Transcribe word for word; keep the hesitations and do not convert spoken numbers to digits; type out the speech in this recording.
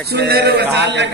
सुंदर।